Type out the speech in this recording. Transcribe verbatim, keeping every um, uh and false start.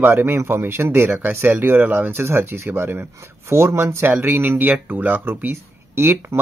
बारे में इंफॉर्मेशन दे रखा है, सैलरी और अलाउंसेस हर चीज के बारे में। Four month salary in India two lakh rupees, eight.